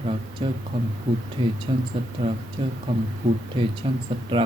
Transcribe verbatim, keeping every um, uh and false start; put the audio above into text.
รัคเจอร์คอมพูเทชั่นสตรัคเจอร์คอมพูเทชั่นสตรัค